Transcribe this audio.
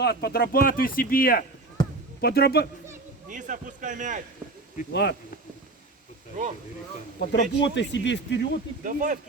Влад, подрабатывай себе. Низ опускай мяч. Влад, Ром, подработай себе вперед. Давай.